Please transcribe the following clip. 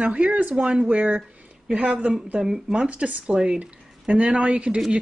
Now here is one where you have the month displayed, and then all you can do, you